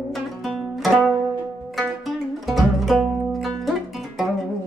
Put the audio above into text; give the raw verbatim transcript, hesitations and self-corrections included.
(no speech)